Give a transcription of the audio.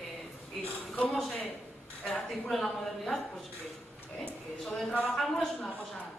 ¿Y cómo se articula la modernidad? Pues que eso de trabajar no es una cosa.